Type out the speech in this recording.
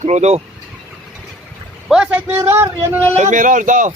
Krudo. Boss, side mirror, yan na lang. Side mirror, ito.